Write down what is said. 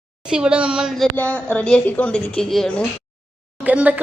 ഇവിടെ നമ്മൾ ഇതെല്ലാം റെഡിയാക്കിക്കൊണ്ടിരിക്കുകയാണ്. നമുക്ക് എന്തൊക്കെ.